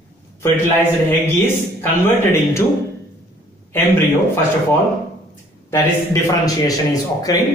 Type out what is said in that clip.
Fertilized egg is converted into embryo first of all, that is differentiation is occurring.